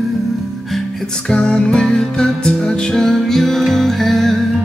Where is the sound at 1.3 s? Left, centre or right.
Centre.